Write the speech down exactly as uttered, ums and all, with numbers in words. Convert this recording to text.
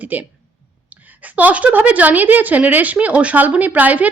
স্পষ্টভাবে জানিয়ে দিয়েছেন, রেশমি ও শালবনী প্রাইভেট।